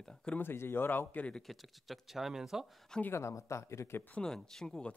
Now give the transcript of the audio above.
그러면서 이제 19개를 이렇게 짝짝짝 제하면서 한 개가 남았다 이렇게 푸는 친구거든요.